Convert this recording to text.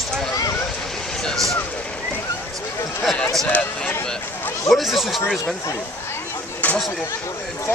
Just, yeah, sadly, but. What has this experience been for you? It must be.